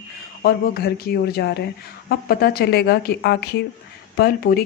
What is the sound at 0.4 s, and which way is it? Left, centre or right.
Speech, left.